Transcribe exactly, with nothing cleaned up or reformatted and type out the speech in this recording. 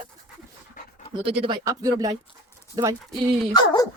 Ну тоді давай, ап, виробляй. Давай. І.